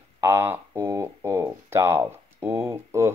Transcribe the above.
A, U, U, dal. U,